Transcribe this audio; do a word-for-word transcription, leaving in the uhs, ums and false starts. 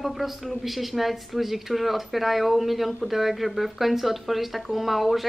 Po prostu lubi się śmiać z ludzi, którzy otwierają milion pudełek, żeby w końcu otworzyć taką małą rzecz.